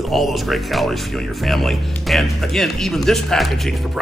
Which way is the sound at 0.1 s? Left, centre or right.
Centre.